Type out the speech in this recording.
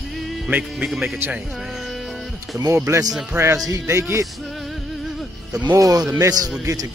We can make a change, man. The more blessings and prayers they get, the more the message will get to.